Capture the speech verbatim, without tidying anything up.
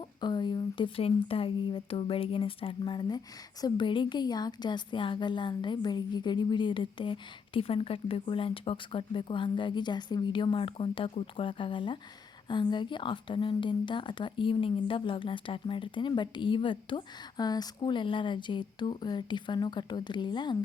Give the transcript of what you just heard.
ಡಿಫ್ರೆಂಟಾಗಿ ಇವತ್ತು ಬೆಳಿಗ್ಗೆನೇ ಸ್ಟಾರ್ಟ್ ಮಾಡಿದೆ. ಸೊ ಬೆಳಿಗ್ಗೆ ಯಾಕೆ ಜಾಸ್ತಿ ಆಗಲ್ಲ ಅಂದರೆ ಬೆಳಿಗ್ಗೆ ಗಡಿಬಿಡಿ ಇರುತ್ತೆ, ಟಿಫನ್ ಕಟ್ಟಬೇಕು, ಲಂಚ್ ಬಾಕ್ಸ್ ಕಟ್ಟಬೇಕು, ಹಾಗಾಗಿ ಜಾಸ್ತಿ ವೀಡಿಯೋ ಮಾಡ್ಕೊತ ಕೂತ್ಕೊಳ್ಳೋಕ್ಕಾಗಲ್ಲ. ಹಾಗಾಗಿ ಆಫ್ಟರ್ನೂನ್ದಿಂದ ಅಥವಾ ಈವ್ನಿಂಗಿಂದ ವ್ಲಾಗ್ನ ಸ್ಟಾರ್ಟ್ ಮಾಡಿರ್ತೀನಿ. ಬಟ್ ಇವತ್ತು ಸ್ಕೂಲೆಲ್ಲ ರಜೆ ಇತ್ತು, ಟಿಫನ್ನು ಕಟ್ಟೋದಿರಲಿಲ್ಲ.